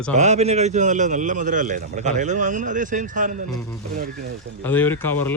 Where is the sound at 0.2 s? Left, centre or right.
Centre.